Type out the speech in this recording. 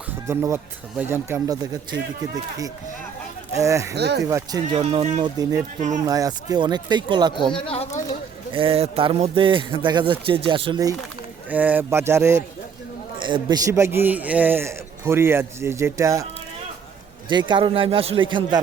ধন্যবাদ ভাইজানকে। আমরা দেখাচ্ছি এইদিকে দেখি, দেখতে পাচ্ছেন যে অন্য অন্য দিনের তুলনায় আজকে অনেকটাই কলা কম। তার মধ্যে দেখা যাচ্ছে যে আসলেই বাজারে বেশিরভাগই ফরিয়া, যেটা যে কারণে আমি আসলে এখান।